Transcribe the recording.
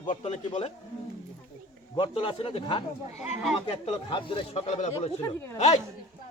বর্তমানে কি বলে, বটতলা আছে না যে ঘাট, আমাকে একটা লোক হাত ধরে সকালবেলা বলেছিল, এই।